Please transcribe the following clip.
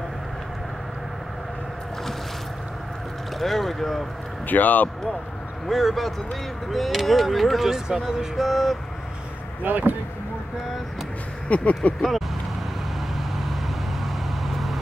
There we go. Job. Well, we're about to leave the dam. We were just about to leave. Stuff. Now, like, make some more casts.